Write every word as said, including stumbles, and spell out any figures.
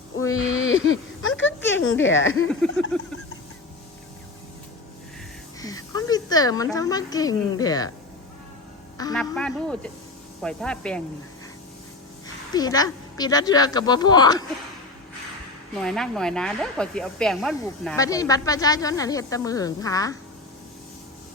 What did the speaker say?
อุ้ย มันคือเก่งเถอะ คอมพิวเตอร์มันทำมาเก่งเถอะ นับมาดูจะปล่อยท่าแป้งนี่ ปีละ ปีละเทื่อกับบ่พอ หน่อยนักหน่อยนะเด้อข่อยสิเอาแป้งมาลูบหน้า บัดนี้บัตรประชาชนนั่นเฮ็ดแตะมือหึงคะ